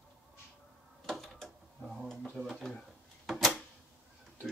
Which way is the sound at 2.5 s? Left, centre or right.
Centre.